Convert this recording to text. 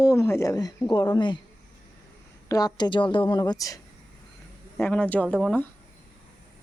হয়ে যাবে গরমে। রাত্রে জল দেবো মনে করছি, এখন আর জল দেবো না।